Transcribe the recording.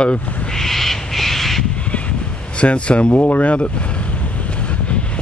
Sandstone wall around it.